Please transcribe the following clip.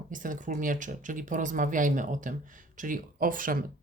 Jest ten król mieczy, czyli porozmawiajmy o tym. Czyli owszem,